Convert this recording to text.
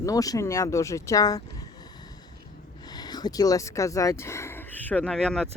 Відношення до життя. Хотіла сказати, що, мабуть, це.